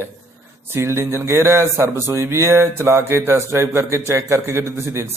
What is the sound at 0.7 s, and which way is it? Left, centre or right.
Speech, right.